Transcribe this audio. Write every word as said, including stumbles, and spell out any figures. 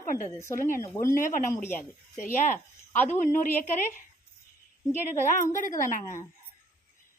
பண்ணுறது சொல்லுங்கள்? என்ன ஒன்றுமே பண்ண முடியாது, சரியா? அதுவும் இன்னொரு ஏக்கரு இங்கே எடுக்கதா அங்கே எடுக்குதா நாங்கள்.